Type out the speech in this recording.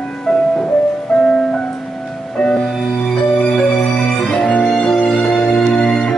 (no speech)